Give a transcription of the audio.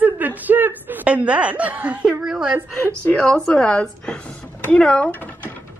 The chips. And then I realized she also has, you know,